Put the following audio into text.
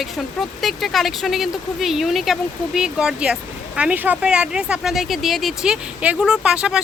প্রত্যেকটা কালেকশনে কিন্তু খুবই ইউনিক এবং খুবই গর্জিয়াস। আমি শপের অ্যাড্রেস আপনাদেরকে দিয়ে দিচ্ছি। এগুলোর পাশাপাশি।